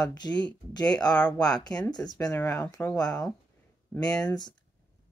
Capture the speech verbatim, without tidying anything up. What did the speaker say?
G J R Watkins. It's been around for a while. Men's.